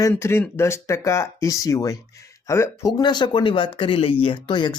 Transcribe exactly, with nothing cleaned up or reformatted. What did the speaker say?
થ્રીન દસ ટકા ઇસી હોય. હવે ફૂગનાશકોની વાત કરી લઈએ તો.